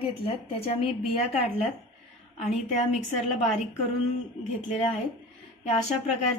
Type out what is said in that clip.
घेतल्यात, त्याच्या मी बिया काढल्यात आणि त्या मिक्सरला बारीक करून घेतलेल्या आहेत. या अशा प्रकारचे.